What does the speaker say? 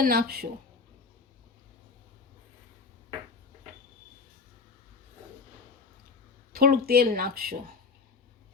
નાખશું. થોડુંક તેલ નાખશું.